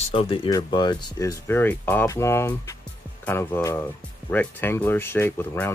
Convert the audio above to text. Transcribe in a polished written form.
Of the earbuds is very oblong, kind of a rectangular shape with rounded.